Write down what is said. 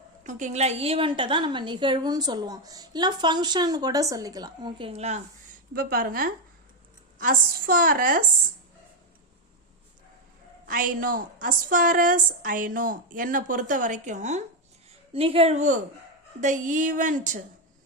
ஓகேங்களா? ஈவெண்ட்டை தான் நம்ம நிகழ்வுன்னு சொல்லுவோம். இல்லை ஃபங்க்ஷன் கூட சொல்லிக்கலாம். ஓகேங்களா? இப்போ பாருங்கள், as far as I know, as far as I know, என்னை பொறுத்த வரைக்கும் நிகழ்வு, the event.